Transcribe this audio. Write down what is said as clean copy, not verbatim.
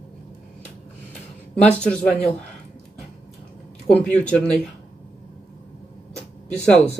Мастер звонил. Компьютерный. Писала.